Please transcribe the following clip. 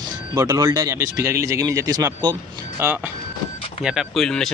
Bottle holder, यहाँ पे speaker के लिए जगह मिल जाती है इसमें आपको। यहाँ पे आपको इल्यूमिनेशन।